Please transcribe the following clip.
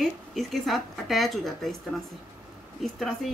इसके साथ अटैच हो जाता है इस तरह से, इस तरह से।